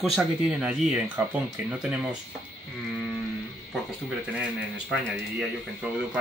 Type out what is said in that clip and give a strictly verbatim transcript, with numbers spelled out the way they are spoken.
Cosa que tienen allí en Japón que no tenemos mmm, por costumbre tener en España, diría yo que en toda Europa.